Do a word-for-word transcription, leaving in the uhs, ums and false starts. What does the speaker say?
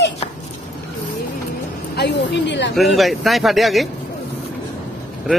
आयु हिन्दी लां। रोंबाय, नायफादे आगै।